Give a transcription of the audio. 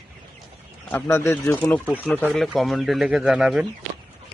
আপনাদের যে কোনো প্রশ্ন থাকলে কমেন্টে লিখে জানাবেন।